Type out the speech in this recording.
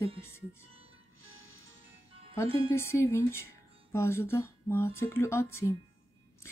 Debesīs. Padebesī viņš pazuda mācekļu acīm.